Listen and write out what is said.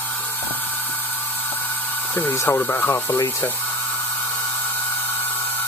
I think these hold about half a litre.